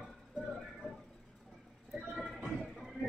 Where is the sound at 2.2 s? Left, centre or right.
Centre.